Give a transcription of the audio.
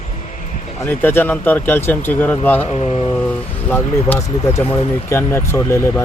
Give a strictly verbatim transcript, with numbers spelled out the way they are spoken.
आणि त्याच्यानंतर कॅल्शियमची गरज भा अं, लागली, भासली, त्याच्यामुळे मी कॅनमॅक्स सोडलेले.